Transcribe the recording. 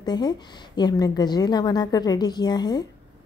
हैं। ये हमने गजरेला बनाकर रेडी किया है।